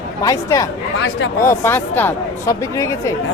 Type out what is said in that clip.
22টা? পাঁচটা। ও, পাঁচটা সব বিক্রি হয়ে গেছে।